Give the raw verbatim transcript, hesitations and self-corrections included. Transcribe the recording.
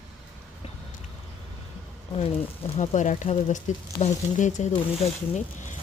आणि हा पराठा व्यवस्थित भाजून घ्यायचा आहे दोन्ही बाजूने.